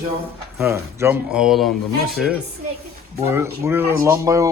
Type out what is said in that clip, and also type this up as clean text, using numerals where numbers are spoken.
Cam. Ha, cam havalandırma şeyi. Buraya da lambayı.